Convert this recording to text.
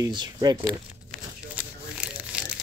Regular.